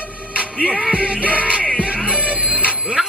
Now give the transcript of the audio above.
Yeah!